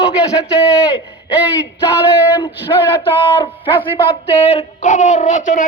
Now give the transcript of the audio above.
এসেছে এই জালেম স্বৈরাচার ফ্যাসিবাদদের কবর রচনা।